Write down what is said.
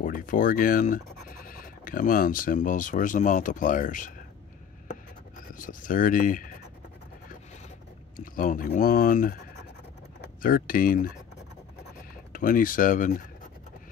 44 again. Come on, symbols. Where's the multipliers? That's a 30. Lonely 1, 13, 27,